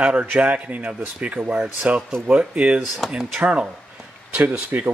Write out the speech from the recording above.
Outer jacketing of the speaker wire itself, but what is internal to the speaker